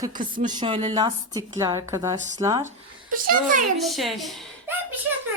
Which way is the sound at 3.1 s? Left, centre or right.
Right.